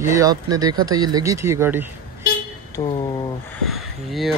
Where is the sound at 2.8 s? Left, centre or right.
Centre.